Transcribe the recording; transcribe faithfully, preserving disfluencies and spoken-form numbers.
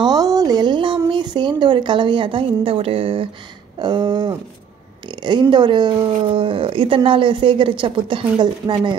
All எல்லாமே சேர்ந்த ஒரு கலவையாக தான் இந்த ஒரு இந்த ஒரு இத்தனை நாள் சேகரித்த புத்தகங்கள் நான்.